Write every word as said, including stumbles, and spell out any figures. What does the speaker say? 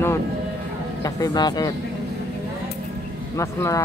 Kasi bakit? Mas marami.